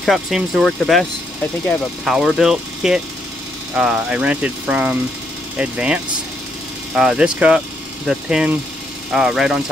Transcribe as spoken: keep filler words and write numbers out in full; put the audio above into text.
Cup seems to work the best. I think I have a PowerBilt kit uh, I rented from Advance. Uh, this cup, the pin uh, right on top.